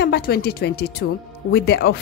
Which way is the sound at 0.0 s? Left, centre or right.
Left.